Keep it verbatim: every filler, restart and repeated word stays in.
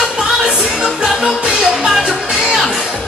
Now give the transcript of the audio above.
Wanna see the blood, don't be about your man.